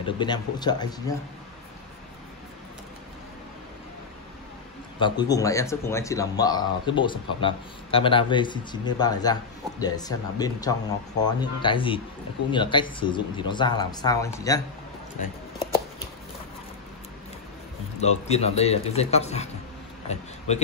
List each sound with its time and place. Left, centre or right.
0.0 s speech: centre
4.9 s speech: centre
18.0 s speech: centre